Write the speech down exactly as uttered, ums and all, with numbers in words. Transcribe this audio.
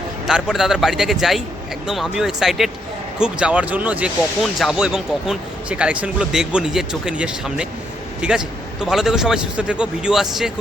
তারপরে দাদার বাড়িটাকে যাই। একদম আমিও এক্সাইটেড খুব যাওয়ার জন্য যে কখন যাব এবং কখন সে কালেকশনগুলো দেখবো নিজের চোখে, নিজের সামনে। ঠিক আছে, তো ভালো থেকো সবাই, সুস্থ থেকো। ভিডিও আসছে।